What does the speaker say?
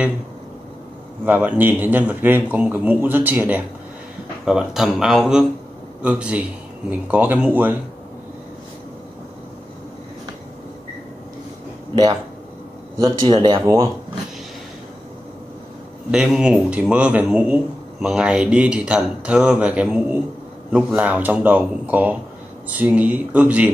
Và bạn nhìn thấy nhân vật game có một cái mũ rất chi là đẹp và bạn thầm ao ước, ước gì mình có cái mũ ấy. Đẹp, rất chi là đẹp đúng không? Đêm ngủ thì mơ về mũ, mà ngày đi thì thẩn thơ về cái mũ. Lúc nào trong đầu cũng có suy nghĩ ước gì.